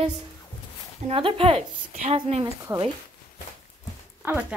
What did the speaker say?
Another pet cat's name is Chloe. I like that.